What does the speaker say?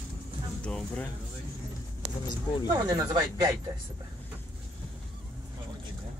Добре. Зараз болю. Ну, вони називають 5D себе.